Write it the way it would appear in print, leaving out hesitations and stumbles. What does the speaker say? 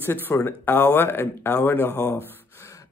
Sit for an hour, an hour and a half.